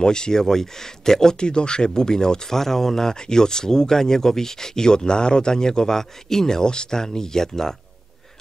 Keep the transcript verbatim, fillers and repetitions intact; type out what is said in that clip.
Mojsijevoj, te otidoše bubine od faraona i od sluga njegovih i od naroda njegova i ne osta ni jedna.